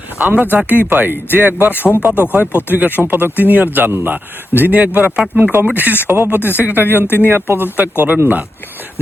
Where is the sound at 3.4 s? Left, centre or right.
Right.